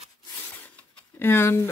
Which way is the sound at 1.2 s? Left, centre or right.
Left.